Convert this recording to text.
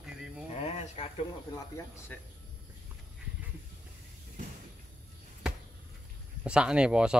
Dirimu. Kadung kok ben latihan sik. Mesakne poso.